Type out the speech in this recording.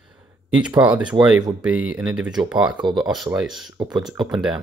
Each part of this wave would be an individual particle that oscillates upwards, up and down.